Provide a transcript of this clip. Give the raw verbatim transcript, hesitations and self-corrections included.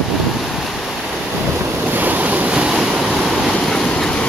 (no speech)